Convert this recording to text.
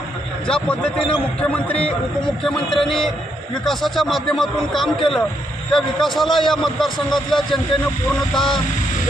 ज्या पद्धतीनं मुख्यमंत्री, उपमुख्यमंत्र्यांनी विकासाच्या माध्यमातून काम केलं, त्या विकासाला या मतदारसंघातल्या जनतेनं पूर्णतः.